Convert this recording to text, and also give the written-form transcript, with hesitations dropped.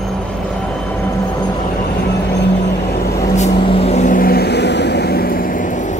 (no speech)